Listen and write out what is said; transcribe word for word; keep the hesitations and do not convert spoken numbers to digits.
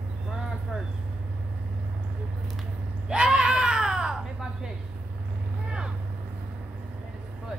Runner on first. Yeah! Hit by pitch. Hit his foot.